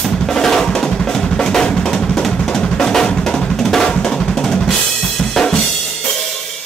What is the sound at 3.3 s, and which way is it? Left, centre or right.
Drum, centre.